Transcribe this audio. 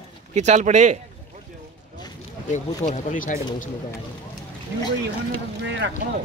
कि चल पड़े। एक बूथ और है पहली साइड में, उसमें गया।